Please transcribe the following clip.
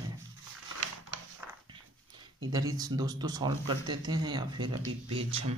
इधर ही दोस्तों सॉल्व कर देते हैं या फिर अभी पेज हम।